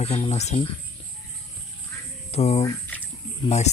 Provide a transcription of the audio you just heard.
কেমন আছেন? তো।